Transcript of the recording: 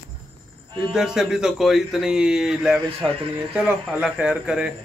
इधर से भी तो कोई इतनी लेविश छत नहीं है। चलो अल्लाह खैर करे।